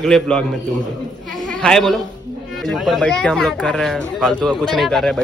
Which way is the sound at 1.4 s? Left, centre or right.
Centre.